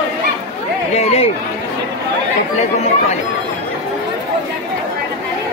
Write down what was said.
Ilei, ilei. Play ko mo pale.